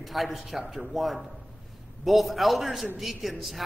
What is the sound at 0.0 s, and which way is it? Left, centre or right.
A woman's voice, centre.